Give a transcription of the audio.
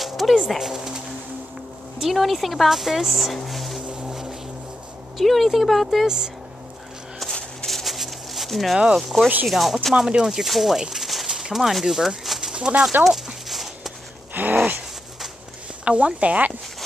What is that? Do you know anything about this? Do you know anything about this? No, of course you don't. What's Mama doing with your toy? Come on, Goober. Well, now don't. I want that.